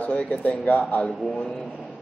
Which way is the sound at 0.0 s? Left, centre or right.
Left.